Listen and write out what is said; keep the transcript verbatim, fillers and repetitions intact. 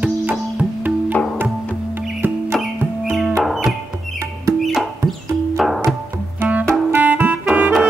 (no speech)